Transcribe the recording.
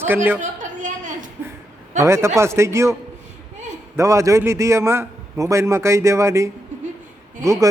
કરી લ્યો. હવે તપાસ થઈ ગયું, દવા જોઈ લીધી, એમાં મોબાઈલમાં કહી દેવાની ગૂગલ.